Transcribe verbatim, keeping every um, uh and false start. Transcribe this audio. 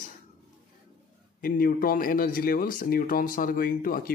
In neutron energy levels, neutrons are going to occupy.